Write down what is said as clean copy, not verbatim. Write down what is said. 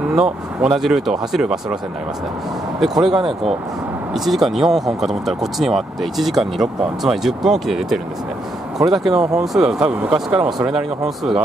の同じルートを走るバス路線になりますね。でこれがね、こう1時間に4本かと思ったらこっちにもあって、1時間に6本、つまり10分おきで出てるんですね。これだけの本数だと多分昔からもそれなりの本数が